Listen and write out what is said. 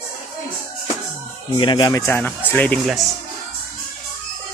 Yung ginagamit sa ano, sliding glass.